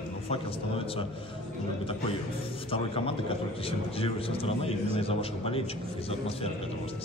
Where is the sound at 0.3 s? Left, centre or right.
Centre.